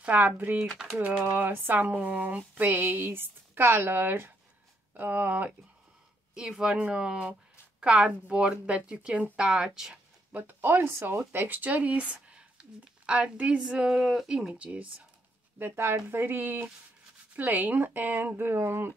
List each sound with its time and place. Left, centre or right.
0.0 s speech: right
0.7 s speech: centre
0.9 s speech: right
6.3 s speech: centre
10.3 s speech: right
15.6 s speech: right